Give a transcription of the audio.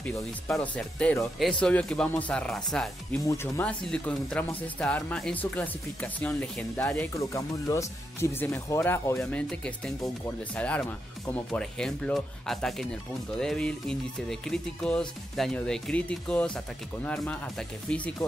Disparo certero, es obvio que vamos a arrasar, y mucho más si le encontramos esta arma en su clasificación legendaria y colocamos los chips de mejora, obviamente que estén concordes al arma, como por ejemplo ataque en el punto débil, índice de críticos, daño de críticos, ataque con arma, ataque físico.